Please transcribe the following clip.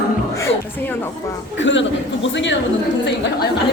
잘생긴 건 다 오빠야. 그거잖아. 그 못생긴 분은 동생인가요? 아니요.